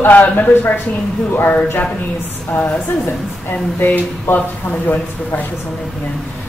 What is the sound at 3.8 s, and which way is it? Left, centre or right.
Speech, left.